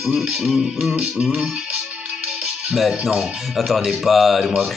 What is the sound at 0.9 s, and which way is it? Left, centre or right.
Music, centre.